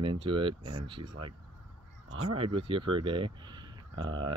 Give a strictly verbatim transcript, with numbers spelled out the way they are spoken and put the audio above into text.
Into it, and she's like, I'll ride with you for a day. Uh,